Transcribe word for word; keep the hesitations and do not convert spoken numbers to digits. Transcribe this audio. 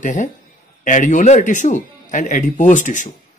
हैं areolar tissue and adipose tissue.